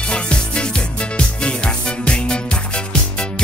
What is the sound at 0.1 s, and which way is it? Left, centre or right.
Music, left.